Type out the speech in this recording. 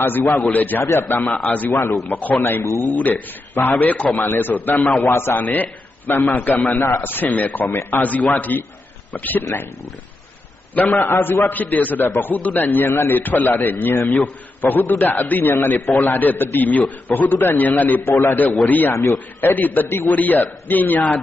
အာဇီဝကိုလည်း ကြားပြတမ္မာအာဇီဝလို့မခေါ်နိုင်ဘူးတဲ့။ဘာပဲခေါ်မှလဲဆို တမ္မာဝါစာနဲ့ တမ္မာကမ္မနာအဆင့်ပဲခေါ်မယ်၊ အာဇီဝထိမဖြစ်နိုင်ဘူးတဲ့။တမ္မာအာဇီဝဖြစ်တယ်ဆိုတာ ဘ ဟုတုတဉာဏ်ကနေထွက်လာတဲ့ဉာဏ်မျိုး၊ ဘ ဟုတုတအသိဉာဏ်ကနေပေါ်လာတဲ့တတိမျိုး၊ ဘ ဟုတုတဉာဏ်ကနေပေါ်လာတဲ့ဝရိယမျိုး၊ အဲ့ဒီတတိဝရိယပညာ။